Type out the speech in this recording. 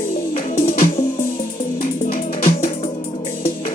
(no speech)